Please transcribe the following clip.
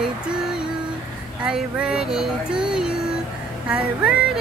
To you. Happy birthday to you. Happy birthday.